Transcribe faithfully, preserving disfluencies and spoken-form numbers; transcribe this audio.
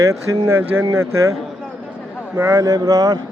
Yedhilnel cennete ma'al ebrar.